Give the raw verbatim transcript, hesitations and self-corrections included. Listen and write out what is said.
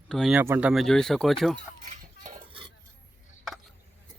તો અહીંયા પણ તમે જોઈ શકો છો.